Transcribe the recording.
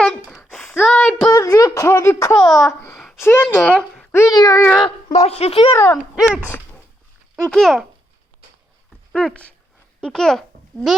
Sniper Kediko. Şimdi videoyu başlatıyorum. 3 2 3 2 1.